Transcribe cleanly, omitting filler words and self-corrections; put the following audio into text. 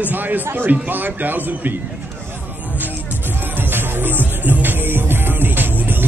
As high as 35,000 feet.